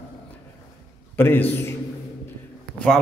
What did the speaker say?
Preço.